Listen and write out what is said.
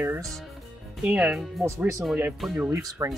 And most recently, I put new leaf springs.